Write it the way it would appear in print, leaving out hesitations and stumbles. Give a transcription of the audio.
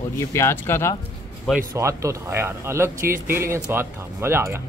और ये प्याज का था भाई, स्वाद तो था यार, अलग चीज़ थी लेकिन स्वाद था, मज़ा आ गया।